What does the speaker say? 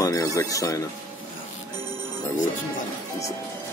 Waren ja 6 Scheine. Na gut.